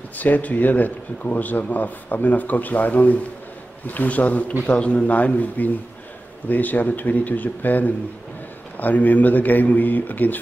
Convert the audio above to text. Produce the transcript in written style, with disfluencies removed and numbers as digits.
It's sad to hear that because I've coached Lionel in 2009. We've been with the SA Under 20 to Japan, and I remember the game we against.